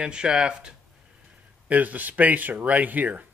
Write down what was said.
Shaft is the spacer right here.